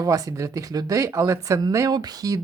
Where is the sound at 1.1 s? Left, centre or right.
Right.